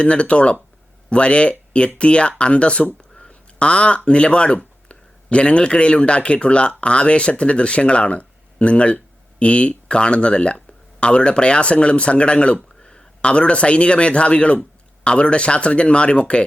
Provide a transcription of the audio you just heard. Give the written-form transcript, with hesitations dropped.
എന്നിടത്തോളം വരെ എത്തിയ അന്തസ്സും ആ നിലപാടും ജനങ്ങൾക്കിടയിൽ ഉണ്ടാക്കിയിട്ടുള്ള ആവേശത്തിന്റെ ദൃശ്യങ്ങളാണ് നിങ്ങൾ ഈ കാണുന്നതെല്ലാം. അവരുടെ പ്രയാസങ്ങളും സങ്കടങ്ങളും അവരുടെ സൈനിക മേധാവികളും അവരുടെ ശാസ്ത്രജ്ഞന്മാരുമൊക്കെ.